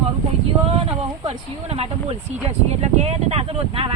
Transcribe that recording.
મોડું થઈ ગયું ને હવે હું કરશું ને મારે તો બોલસી જશું એટલે કે તો તાર તો રોજના.